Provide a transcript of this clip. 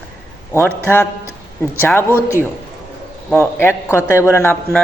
অর্থাৎ যাবতীয় এক কথায় বলেন আপনার।